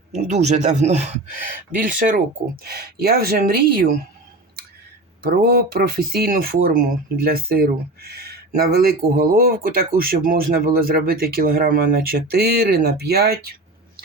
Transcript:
Ну, дуже давно, більше року. Я вже мрію про професійну форму для сиру. На велику головку таку, щоб можна було зробити кілограма на 4, на 5.